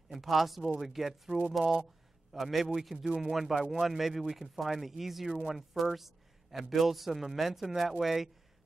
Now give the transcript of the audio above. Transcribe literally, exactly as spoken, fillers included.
Impossible to get through them all. Uh, maybe we can do them one by one. Maybe we can find the easier one first and build some momentum that way.